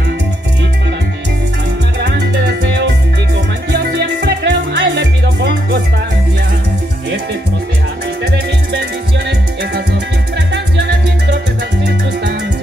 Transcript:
Y para ti hay un grande deseo, y como en Dios siempre creo, a él le pido con constancia que te proteja y te dé mil bendiciones. Esas son mis pretensiones sin tropezar circunstancias.